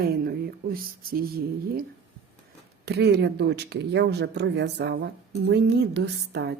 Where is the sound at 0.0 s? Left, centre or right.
Right.